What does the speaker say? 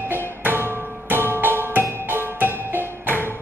(no speech)